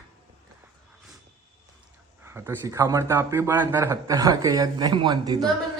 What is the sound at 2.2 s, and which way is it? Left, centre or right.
Speech, centre.